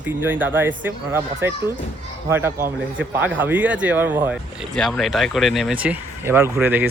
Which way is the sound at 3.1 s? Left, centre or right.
Centre.